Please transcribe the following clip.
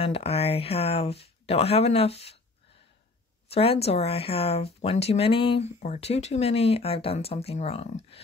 I don't have enough threads, or I have one too many or two too many, I've done something wrong.